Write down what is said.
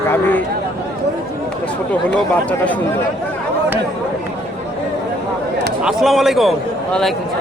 গাভী ছোট হলেও বাচ্চাটা সুন্দর। আসসালামু আলাইকুম। ওয়ালাইকুম।